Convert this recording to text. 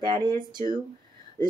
That is too.